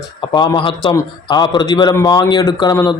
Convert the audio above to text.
അപ്പോൾ ആ മഹത്വം, ആ പ്രതിഫലം വാങ്ങിയെടുക്കണമെന്ന.